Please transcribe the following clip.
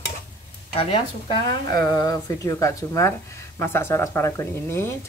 Kalian suka video Kak Jumar masak sayur asparagus ini?